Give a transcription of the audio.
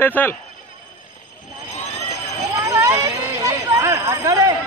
चल.